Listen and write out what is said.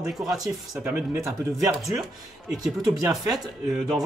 Décoratif, ça permet de mettre un peu de verdure et qui est plutôt bien faite dans